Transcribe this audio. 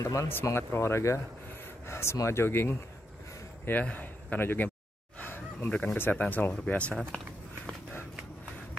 Teman-teman, semangat berolahraga, semangat jogging ya, karena jogging memberikan kesehatan yang luar biasa.